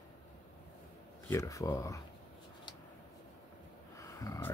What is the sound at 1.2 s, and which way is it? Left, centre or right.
Speech, centre.